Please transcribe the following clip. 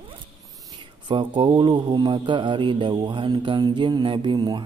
Faqauluhu maka ari dawuhan Kangjeng Nabi.